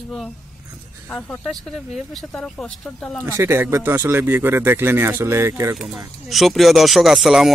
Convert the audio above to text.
আর হঠাৎ করে বিয়ে বসে তারও কষ্ট ডালাম। সেটা একবার তো আসলে বিয়ে করে দেখলেনই আসলে কিরকম। সুপ্রিয় দর্শক, আসসালামু।